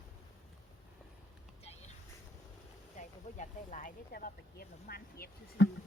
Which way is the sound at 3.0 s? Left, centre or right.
Left.